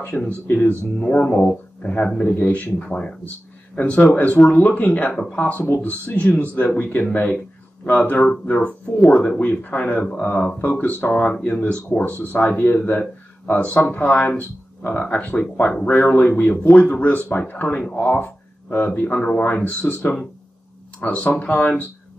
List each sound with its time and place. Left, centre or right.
0.1 s speech: centre
11.3 s speech: centre
12.2 s speech: left
21.0 s speech: left